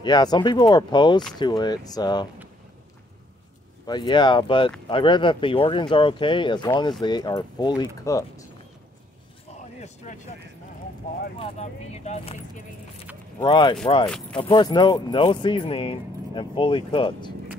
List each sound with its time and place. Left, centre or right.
0.0 s speech: centre
3.8 s speech: centre
9.5 s a sound: left
11.3 s speech: left
13.4 s speech: centre